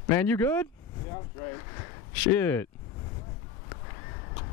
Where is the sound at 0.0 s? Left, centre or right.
Centre.